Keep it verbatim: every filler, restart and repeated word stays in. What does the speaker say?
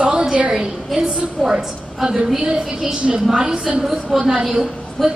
Solidarity in support of the reunification of Marius and Ruth Bodnariu with.